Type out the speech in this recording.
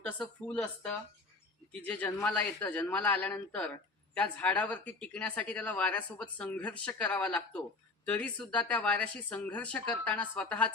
छोटंसं फूल असतं की जे जन्माला येतं, जन्माला आल्यानंतर त्या झाडावरती टिकण्यासाठी त्याला वाऱ्यासोबत संघर्ष करावा लागतो, तरी सुद्धा त्या वाऱ्याशी संघर्ष करताना स्वतः.